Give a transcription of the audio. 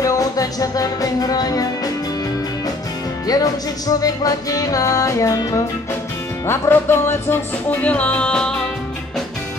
Kdo uteče, ten vyhraje. Jenomže člověk platí nájem a proto lecos udělá.